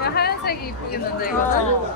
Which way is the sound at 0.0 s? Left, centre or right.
Left.